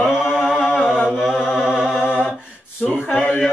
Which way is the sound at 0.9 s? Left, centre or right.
Centre.